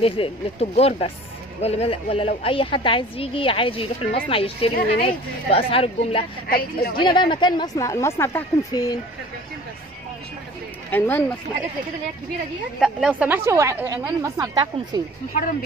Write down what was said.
للتجار بس ولا لو اي حد عايز يجي عادي يروح المصنع يشتري من هناك بأسعار الجملة؟ طب ادينا بقى مكان المصنع بتاعكم فين؟ عنوان مصنع. حاجات زي كده اللي هي الكبيرة ديت. طب لو سمحتي، هو عنوان المصنع بتاعكم فين؟ محرم.